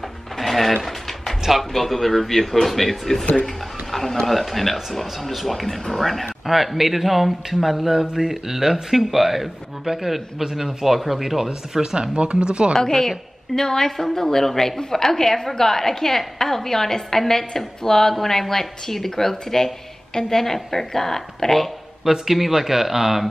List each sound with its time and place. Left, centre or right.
0.4 s mechanisms: centre
1.6 s a woman's voice: centre
3.9 s a sound: centre
4.3 s speech: centre
6.4 s a man's voice: centre
11.4 s speech: right
12.7 s a woman's voice: centre
22.0 s a man's voice: centre